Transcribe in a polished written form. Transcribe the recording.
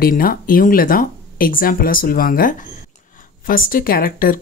அப்படின்னா இவங்கள தான் எக்ஸாம்பிளாக சொல்லுவாங்க. First character.